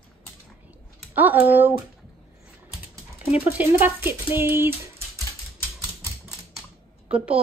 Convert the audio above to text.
Uh-oh. Can you put it in the basket, please? Good boy.